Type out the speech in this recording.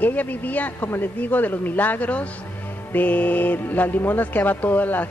Ella vivía, como les digo, de los milagros, de las limosnas que daba toda la